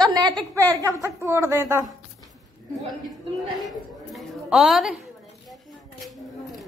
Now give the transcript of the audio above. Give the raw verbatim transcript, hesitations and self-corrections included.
तो नैतिक पैर के अब तक तोड़ देता। और।